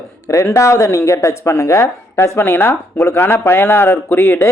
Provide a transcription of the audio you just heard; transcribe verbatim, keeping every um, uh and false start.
ரெண்டாவது நீங்கள் டச் பண்ணுங்கள். டச் பண்ணிங்கன்னா உங்களுக்கான பயனாளர் குறியீடு.